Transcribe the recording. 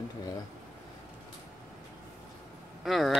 Yeah. Alright.